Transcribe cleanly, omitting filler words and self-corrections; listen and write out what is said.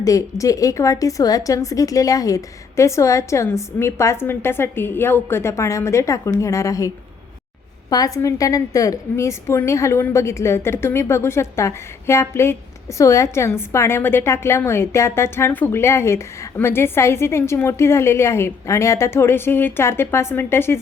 जे एक वाटी सोया चंक्स घेतलेले आहेत ते सोया चंक्स मी 5 मिनिटासाठी या उकळत्या पाण्यामध्ये टाकून घेणार आहे. 5 मिनिटानंतर मी स्पूनने हलवून बघितलं तर तुम्ही बघू शकता हे आपले सोया चंक्स पाण्यामध्ये टाकल्यामुळे ते आता छान फुगले आहेत, म्हणजे साईजही त्यांची मोठी झालेली आहे. आणि आता थोडेसे हे 4 ते 5 मिनटं.